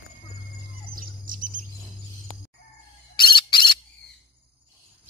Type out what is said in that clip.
(no speech)